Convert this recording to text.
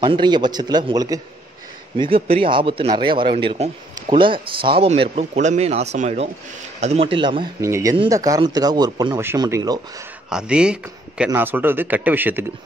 பண்ணுறீங்க பட்சத்தில் உங்களுக்கு மிகப்பெரிய ஆபத்து நிறையா வர வேண்டியிருக்கும். குல சாபம் ஏற்படும், குலமே நாசமாயிடும். அது மட்டும் இல்லாமல் நீங்கள் எந்த காரணத்துக்காக ஒரு பொண்ணை வசியம் பண்ணுறீங்களோ அதே நான் சொல்கிறது கெட்ட விஷயத்துக்கு.